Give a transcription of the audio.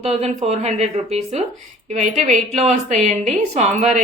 2400 rupees. ఇవైతే వెయిట్లో వస్తాయండి. స్వామివారి.